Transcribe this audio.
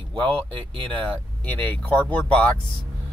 Well, in a cardboard box.